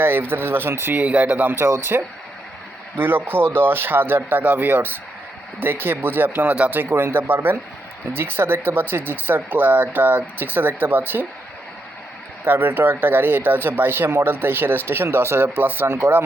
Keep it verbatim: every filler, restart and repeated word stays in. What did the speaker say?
FZ version three, এই গাড়িটার দাম চাওয়া হচ্ছে দুই লক্ষ দশ হাজার টাকা। ভিউয়ার্স, দেখে বুঝে আপনারা যাচাই করে নিতে পারবেন। জিক্সার দেখতে পাচ্ছি, জিক্সার একটা জিক্সার দেখতে পাচ্ছি, কার্বোরেটর একটা গাড়ি। এটা হচ্ছে বাইশের মডেল, তেইশের রেজিস্ট্রেশন, দশ হাজার প্লাস রান করা।